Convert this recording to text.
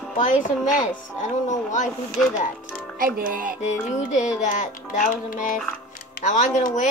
Why is a mess? I don't know why. Who did that? I did it. You did that. That was a mess. Now I'm gonna win.